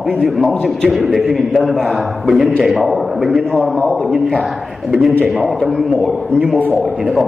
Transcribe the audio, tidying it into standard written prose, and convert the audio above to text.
Cái máu dự trữ để khi mình đâm vào bệnh nhân chảy máu, bệnh nhân ho máu, bệnh nhân khạc, bệnh nhân chảy máu ở trong nhu mô phổi thì nó còn.